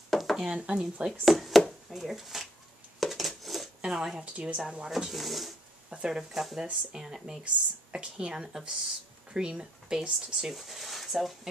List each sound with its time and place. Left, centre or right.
0.1 s a sound: centre
0.4 s speech: centre
0.7 s speech: right
1.2 s speech: centre
3.0 s a sound: centre
3.8 s speech: centre
4.2 s speech: right
4.8 s speech: centre
5.9 s speech: centre
6.3 s speech: centre
6.6 s speech: centre
8.5 s speech: centre
9.3 s speech: centre
10.1 s speech: centre